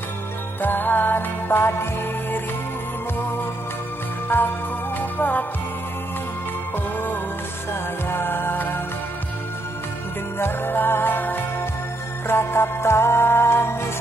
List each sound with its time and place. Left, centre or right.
0.6 s music: left
4.3 s music: left
7.7 s music: left
10.4 s music: left